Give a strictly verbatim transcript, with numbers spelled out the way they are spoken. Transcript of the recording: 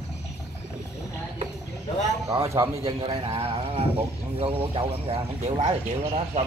Được không? Có xôm với dân vô đây nè, nó buộc vô bộ chậu lắm kìa, không chịu lái thì chịu đó đó. Xôm.